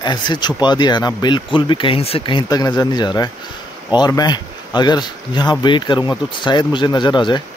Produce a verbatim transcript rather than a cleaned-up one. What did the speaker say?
ऐसे छुपा दिया है ना, बिल्कुल भी कहीं से कहीं तक नज़र नहीं जा रहा है। और मैं अगर यहाँ वेट करूँगा तो शायद मुझे नज़र आ जाए।